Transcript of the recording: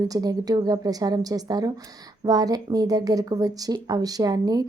గురించి నెగిటివ్గా ప్రచారం చేస్తారో వారే మీ దగ్గరకు వచ్చి ఆ విషయాన్ని.